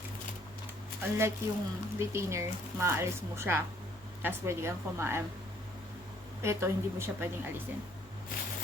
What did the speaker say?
Unlike yung retainer, maaalis mo siya. Tapos pwede kang kumain. Ito, hindi mo siya pwedeng alisin.